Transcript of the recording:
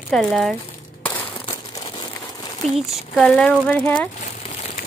Color, peach color over here.